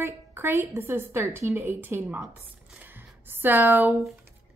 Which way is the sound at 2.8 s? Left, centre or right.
Right.